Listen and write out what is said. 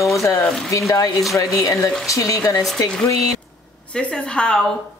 The Vindaye is ready and the chili gonna stay green. This is how